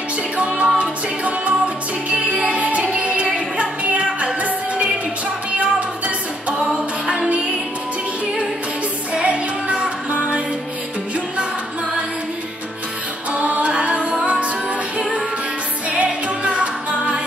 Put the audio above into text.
Take a moment, take a moment, take it in, take it here. You helped me out, I listened in, you taught me all of this, and all I need to hear is that you're not mine, no, you're not mine. All I want to hear is that you're not mine.